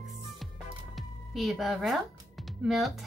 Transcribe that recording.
Bibarel, Miltank.